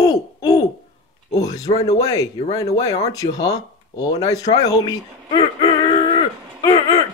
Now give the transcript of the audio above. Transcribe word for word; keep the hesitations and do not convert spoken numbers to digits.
Ooh, ooh. Oh, he's running away. You're running away, aren't you, huh? Oh, nice try, homie. Uh, uh, uh, uh.